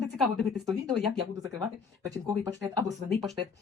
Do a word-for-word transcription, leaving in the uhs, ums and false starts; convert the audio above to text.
Цікаво дивитись то відео, як я буду закривати печінковий паштет або свиний паштет.